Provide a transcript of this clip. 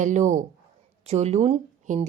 Hello. চলুন হিন্দি।